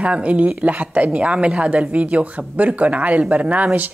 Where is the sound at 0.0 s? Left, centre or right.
Right.